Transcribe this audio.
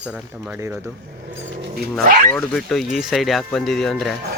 ಅಂತ ಮಾಡಿರೋದು. ಈಗ ನಾವು ರೋಡ್ ಬಿಟ್ಟು ಈ ಸೈಡ್ ಯಾಕೆ ಬಂದಿದ್ದೀವಿ ಅಂದರೆ.